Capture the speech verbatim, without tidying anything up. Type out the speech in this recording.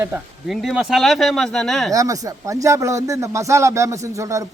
பிண்டி masala famous தானே? Famous. பஞ்சாபில் வந்து இந்த மசாலா ஃபேமஸ்ன்னு சொல்கிறாரு.